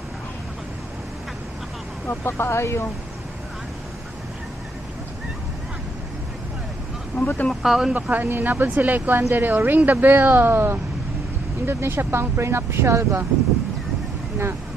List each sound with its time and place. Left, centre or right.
2.0 s speech: left
7.2 s speech: left
7.6 s speech: centre
7.9 s a woman's voice: right